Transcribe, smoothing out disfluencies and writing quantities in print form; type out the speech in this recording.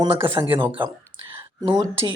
മൂന്നക്ക സംഖ്യ നോക്കാം. നൂറ്റി.